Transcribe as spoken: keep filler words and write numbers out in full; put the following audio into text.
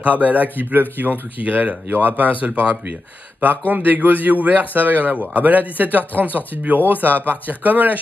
Ah ben là, qu'il pleuve, qu'il vente ou qu'il grêle, il y aura pas un seul parapluie. Par contre, des gosiers ouverts, ça va y en avoir. Ah ben là, dix-sept heures trente, sortie de bureau, ça va partir comme à la